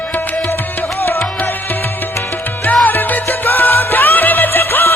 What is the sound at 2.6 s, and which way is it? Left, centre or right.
Music, left.